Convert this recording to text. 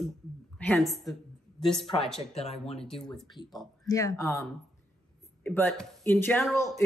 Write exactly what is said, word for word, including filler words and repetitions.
Hence the, this project that I want to do with people. Yeah. Um, but in general,